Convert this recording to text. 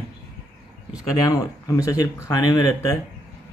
इसका ध्यान हमेशा सिर्फ खाने में रहता है।